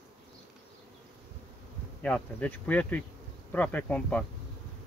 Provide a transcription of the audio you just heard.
Iată, deci puietul e aproape compact.